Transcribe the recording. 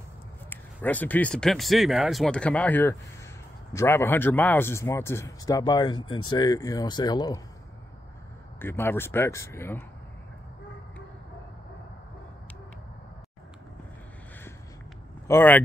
Rest in peace to Pimp C, man. I just want to come out here, drive 100 miles, just want to stop by and say, you know, say hello. Give my respects, you know. All right.